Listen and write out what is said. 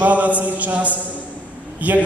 Цей час як.